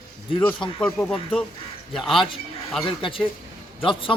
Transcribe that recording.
দৃঢ় সংকল্পবদ্ধ যে আজ তাদের কাছে যৎসামান্য।